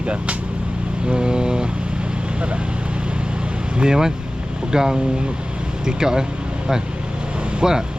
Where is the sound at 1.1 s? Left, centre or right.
Right.